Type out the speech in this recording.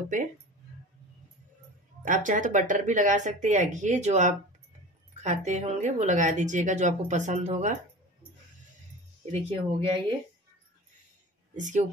पे। आप चाहे तो बटर भी लगा सकते हैं या घी, जो आप खाते होंगे वो लगा दीजिएगा, जो आपको पसंद होगा। ये देखिए हो गया ये। इसके ऊपर।